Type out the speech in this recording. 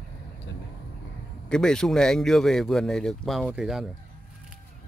Cái bệ sung này anh đưa về vườn này được bao thời gian rồi?